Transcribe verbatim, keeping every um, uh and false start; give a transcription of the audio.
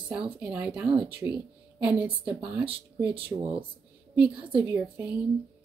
Yourself in idolatry and its debauched rituals because of your fame.